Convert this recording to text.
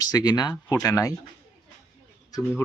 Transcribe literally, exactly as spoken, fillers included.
কিনা, ফুটে নাই। তুমি।